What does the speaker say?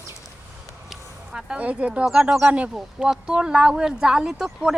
এই যে ডগা ডগা নেব, কত লাউয়ের জালি তো পড়ে।